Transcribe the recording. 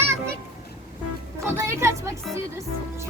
Artık kolaya kaçmak istiyoruz.